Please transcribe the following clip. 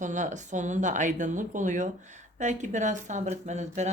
Sonunda aydınlık oluyor. Belki biraz sabretmeniz, biraz.